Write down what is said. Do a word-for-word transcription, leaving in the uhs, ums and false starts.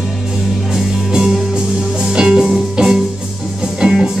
(no speech)